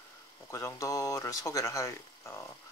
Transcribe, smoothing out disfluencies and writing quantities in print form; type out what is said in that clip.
뭐 그 정도를 소개를 할.